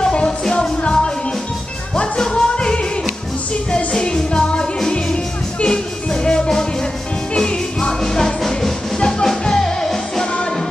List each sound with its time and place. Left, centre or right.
0.0 s music: centre
2.3 s music: left